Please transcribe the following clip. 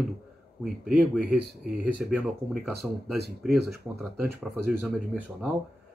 O emprego e recebendo a comunicação das empresas contratantes para fazer o exame admissional.